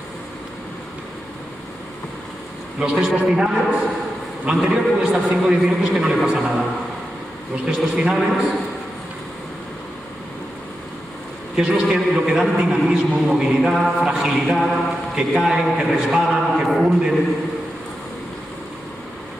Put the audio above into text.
Los gestos finales, lo anterior puede estar 5 o 10 minutos que no le pasa nada. Los gestos finales, que es lo que dan dinamismo, movilidad, fragilidad, que caen, que resbalan, que funden.